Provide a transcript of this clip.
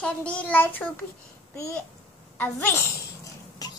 Candy like to be a witch.